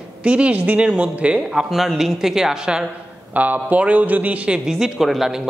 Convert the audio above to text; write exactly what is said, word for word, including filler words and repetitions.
তিরিশ দিনের মধ্যে আপনার লিঙ্ক থেকে আসার পরেও যদি সে ভিজিট করে লার্নিং।